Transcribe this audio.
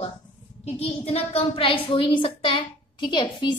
क्योंकि इतना कम प्राइस हो ही नहीं सकता है, ठीक है। फीस।